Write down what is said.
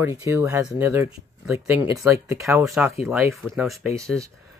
42 has another like thing. It's like the Kawasaki Life with no spaces.